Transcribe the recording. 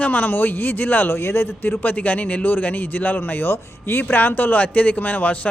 మనము ఈ జిల్లాలో ఏదైతే తిరుపతి కానీ నెల్లూరు కానీ ఈ జిల్లాలు ఉన్నాయో ఈ ప్రాంతంలో అత్యధికమైన వర్షాలు.